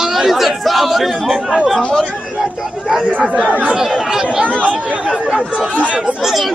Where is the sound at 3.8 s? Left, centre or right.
Centre.